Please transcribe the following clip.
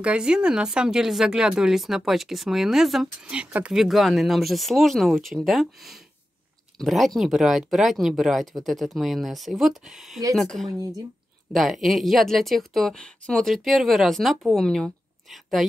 Магазины, на самом деле, заглядывались на пачки с майонезом, как веганы, нам же сложно очень, да? Брать, не брать, брать, не брать вот этот майонез. И вот яйца мы не едим. Да, и я для тех, кто смотрит первый раз, напомню. Да,